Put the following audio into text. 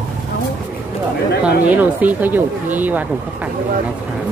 ตอนนี้โรซี่ก็อยู่ที่วัดหลวงพ่อปัดแล้วนะคะ